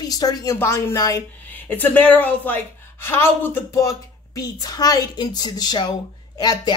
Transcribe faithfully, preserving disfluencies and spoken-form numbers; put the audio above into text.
Be starting in volume nine. It's a matter of, like, how will the book be tied into the show at that.